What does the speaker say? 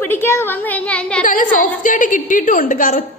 പിടിക്കാതെ വന്നു കഴിഞ്ഞാൽ അതിന്റെ നല്ല സോഫ്റ്റ് ആയിട്ട് കിട്ടിയിട്ടുണ്ട്. കറക്റ്റ്.